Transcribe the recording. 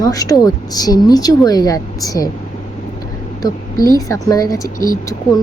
নষ্ট হচ্ছে, নিচু হয়ে যাচ্ছে। তো প্লিজ আপনাদের কাছে এইটুকু।